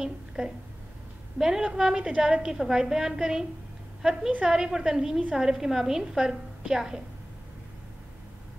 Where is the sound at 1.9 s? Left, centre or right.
Right.